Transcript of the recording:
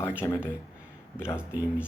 Hakeme de biraz değineceğim.